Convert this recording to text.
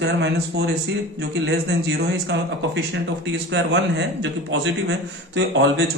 Minus 4ac जो कि less than 0 है, इसका coefficient of T square 1 है जो कि पॉजिटिव है, तो ये ऑलवेज।